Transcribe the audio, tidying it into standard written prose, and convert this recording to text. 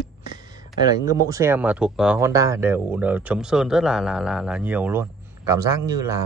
Hay là những cái mẫu xe mà thuộc Honda đều chấm sơn rất là nhiều luôn. Cảm giác như là.